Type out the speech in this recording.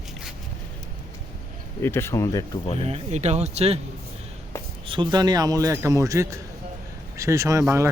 এটা সম্বন্ধে একটু বলেন। হ্যাঁ, এটা হচ্ছে সুলতানি আমলে একটা মসজিদ। সেই সময় বাংলা।